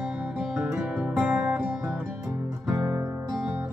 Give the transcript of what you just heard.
(no speech)